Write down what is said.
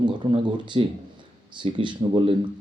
ঘটনা ঘটছে? শ্রীকৃষ্ণ বললেন,